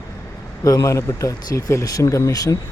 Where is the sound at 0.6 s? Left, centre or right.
Left.